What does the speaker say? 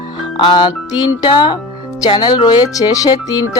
তিনটা চ্যানেল রয়েছে, সে তিনটা।